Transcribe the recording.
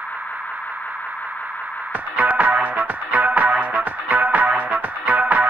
(no speech)